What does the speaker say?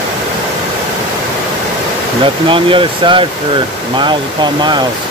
Nothing on the other side for miles upon miles.